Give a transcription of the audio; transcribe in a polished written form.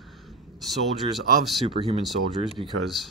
Soldiers of Superhuman Soldiers, because